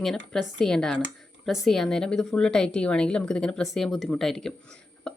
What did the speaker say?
ഇങ്ങനെ പ്രസ് ചെയ്യേണ്ടതാണ്. പ്രസ് ചെയ്യാൻ നേരം ഇത് ഫുള്ള് ടൈറ്റ് ചെയ്യുവാണെങ്കിൽ നമുക്കിതിങ്ങനെ പ്രസ് ചെയ്യാൻ ബുദ്ധിമുട്ടായിരിക്കും. അപ്പോൾ